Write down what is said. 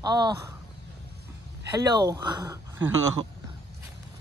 Oh. Hello. Hello.